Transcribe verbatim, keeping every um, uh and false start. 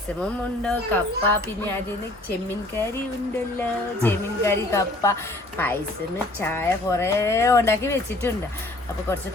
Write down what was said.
ഉണ്ടോ കപ്പ, പിന്നെ അതിന് ചെമ്മീൻ കറി ഉണ്ടല്ലോ, ചെമ്മീൻ കറി, കപ്പ, പായസം, ചായ കുറേ ഉണ്ടാക്കി വെച്ചിട്ടുണ്ട്. അപ്പൊ കുറച്ച്.